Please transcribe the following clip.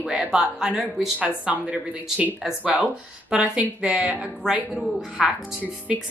But I know Wish has some that are really cheap as well, but I think they're a great little hack to fix